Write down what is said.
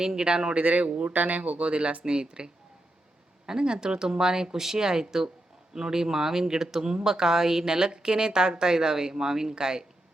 ಗಿಡ ನೋಡಿದರೆ ಊಟನೇ ಹೋಗೋದಿಲ್ಲ ಸ್ನೇಹಿತರೆ. ನನಗಂತೂ ತುಂಬಾ ಖುಷಿ ಆಯಿತು. ನೋಡಿ, ಮಾವಿನ ಗಿಡ ತುಂಬ ಕಾಯಿ ನೆಲಕ್ಕೇನೆ ತಾಗ್ತಾ ಇದ್ದಾವೆ ಮಾವಿನಕಾಯಿ.